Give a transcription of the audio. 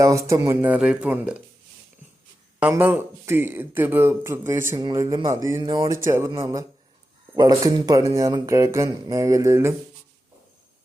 കാലാവസ്ഥ മുന്നറിയിപ്പുണ്ട്. ഹാർബർ തീരപ്രദേശങ്ങളിലും അതിനോട് ചേർന്നുള്ള വടക്കൻ, പടിഞ്ഞാറൻ, കിഴക്കൻ മേഖലയിലും.